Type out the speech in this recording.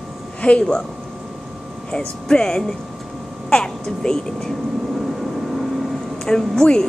Halo has been activated. And we